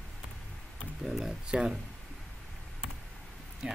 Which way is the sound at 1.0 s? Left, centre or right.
Centre.